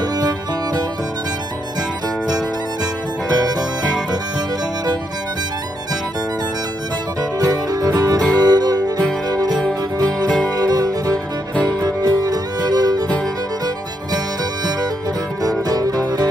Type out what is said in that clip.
(no speech)